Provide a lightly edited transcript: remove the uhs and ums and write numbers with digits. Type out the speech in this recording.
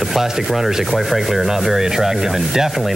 The plastic runners that quite frankly are not very attractive and definitely